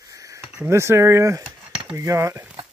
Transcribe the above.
From this area, we got